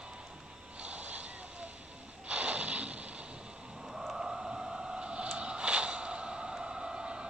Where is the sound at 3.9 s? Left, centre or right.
Centre.